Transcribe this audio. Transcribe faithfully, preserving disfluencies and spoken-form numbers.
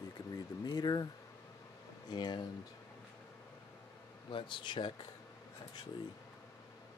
You can read the meter, and let's check actually.